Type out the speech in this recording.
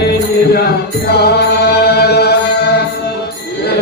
निरंकार.